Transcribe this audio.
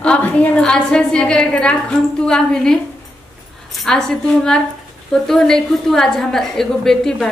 अब अच्छा से एकरा के राख हम तू आवे ने, आज से तू हमार पतो नहीं खु, तू आज हमार एगो बेटी बा।